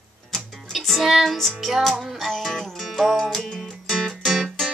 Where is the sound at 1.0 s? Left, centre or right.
Centre.